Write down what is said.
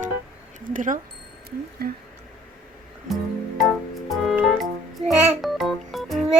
힘들어? 응? 네.